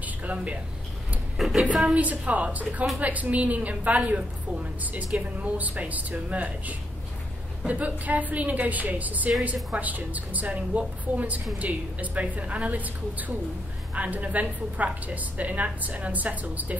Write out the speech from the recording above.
Columbia. In Families Apart, the complex meaning and value of performance is given more space to emerge. The book carefully negotiates a series of questions concerning what performance can do as both an analytical tool and an eventful practice that enacts and unsettles different